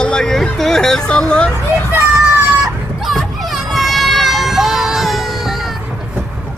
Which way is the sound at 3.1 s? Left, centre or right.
Centre.